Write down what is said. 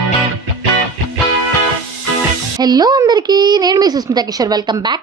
Hello అందరికీ, నేను మీ Susmitha Kishore. Welcome back.